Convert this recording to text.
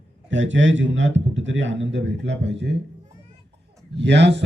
त्याच्या जीवनात कुठेतरी आनंद भेटला पाहिजे. या.